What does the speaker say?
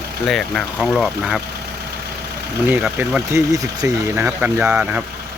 แรกนะของรอบนะครับ วันนี้ก็เป็นวันที่ 24 นะครับ กันยานะครับ